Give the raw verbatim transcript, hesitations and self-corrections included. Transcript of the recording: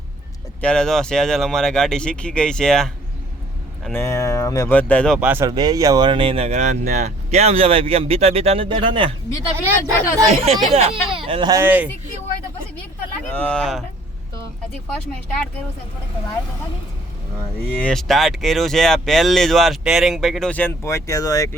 અત્યારે જો સેજલ અમારે ગાડી શીખી ગઈ છે અને અમે બધા જો પાછળ બે ગયા વર્ણી ને ગ્રાન્ટ ને. કેમ છે ભાઈ, કેમ બીતા બીતા નથી બેઠા ને? બીતા બીતા જ બેઠા છે. એલા એ. શીખતી હોય તો પછી બીક તો લાગે જ ને. હા. તો હજી ફર્સ્ટ મેં સ્ટાર્ટ કર્યું છે, થોડીક તો વાર તો લાગે જ. હા, એ સ્ટાર્ટ કર્યું છે, આ પહેલી જ વાર સ્ટેરિંગ પકડ્યું છે ને પોતે જો એક.